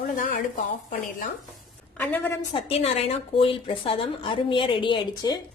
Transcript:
அவ்வளோதான், அடுப்பு ஆஃப் பண்ணிடலாம். அன்னவரம் சத்யநாராயணா கோயில் பிரசாதம் அருமையாக ரெடி ஆயிடுச்சு.